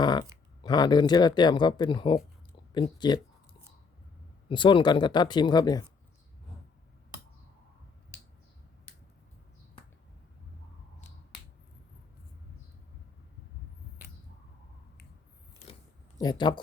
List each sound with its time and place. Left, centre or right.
0.0 s speech: centre
4.4 s speech: centre
16.1 s speech: centre